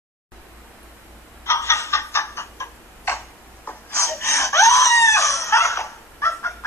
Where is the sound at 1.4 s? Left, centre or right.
Left.